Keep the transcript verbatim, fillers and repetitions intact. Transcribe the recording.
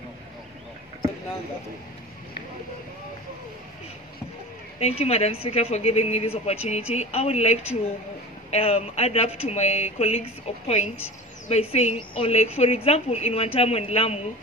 Thank you, Madam Speaker, for giving me this opportunity. I would like to um, add up to my colleague's point by saying, or like, for example, in Watamu and Lamu,